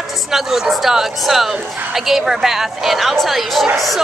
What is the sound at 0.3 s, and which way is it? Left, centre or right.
Speech, centre.